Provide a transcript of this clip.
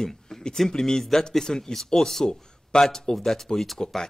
It simply means that person is also part of that political party.